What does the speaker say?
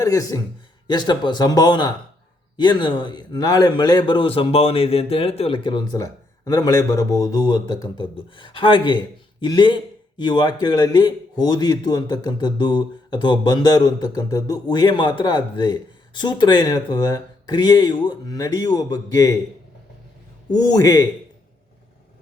Guessing ಎಷ್ಟಪ್ಪ ಸಂಭಾವನಾ ಏನು, ನಾಳೆ ಮಳೆ ಬರುವ ಸಂಭಾವನೆ ಇದೆ ಅಂತ ಹೇಳ್ತೀವಲ್ಲ ಕೆಲವೊಂದು ಸಲ, ಅಂದರೆ ಮಳೆ ಬರಬಹುದು ಅಂತಕ್ಕಂಥದ್ದು. ಹಾಗೆ ಇಲ್ಲಿ ಈ ವಾಕ್ಯಗಳಲ್ಲಿ ಹೋದೀತು ಅಂತಕ್ಕಂಥದ್ದು ಅಥವಾ ಬಂದರು ಅಂತಕ್ಕಂಥದ್ದು ಊಹೆ ಮಾತ್ರ ಆಗಿದೆ. ಸೂತ್ರ ಏನು ಹೇಳ್ತದ? ಕ್ರಿಯೆಯು ನಡೆಯುವ ಬಗ್ಗೆ ಊಹೆ.